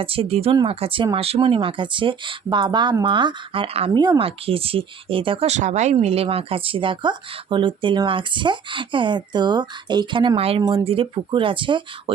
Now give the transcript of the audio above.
দিদুন মাখাচ্ছে, মাসিমণি মাখাচ্ছে, বাবা, মা আর আমিও মাখিয়েছি। এই দেখো সবাই মিলে মাখাচ্ছি, দেখো হলুদ তেল মাখছে। হ্যাঁ, তো এইখানে মায়ের মন্দিরে পুকুর আছে।